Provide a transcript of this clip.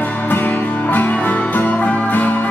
(no speech)